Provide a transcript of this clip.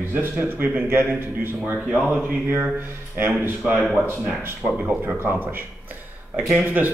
Resistance we've been getting to do some archaeology here, and we describe what's next, what we hope to accomplish. I came to this